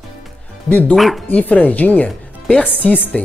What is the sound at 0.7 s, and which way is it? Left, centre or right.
Speech, left.